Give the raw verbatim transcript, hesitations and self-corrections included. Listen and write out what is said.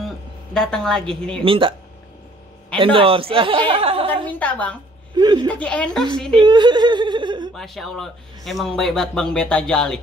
Datang lagi ini. Minta endorse. Eh, eh, bukan minta, Bang. Kita di endorse ini. Masya Allah, emang baik banget Bang Beta Jali.